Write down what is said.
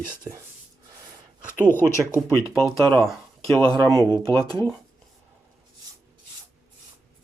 Їсти. Хто хоче купити 1,5 кілограмову плотву,